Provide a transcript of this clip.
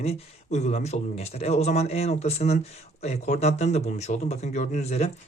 Uygulamış oldum gençler. O zaman E noktasının koordinatlarını da bulmuş oldum. Bakın gördüğünüz üzere.